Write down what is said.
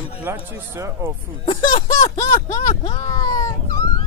Îmi place să o fut.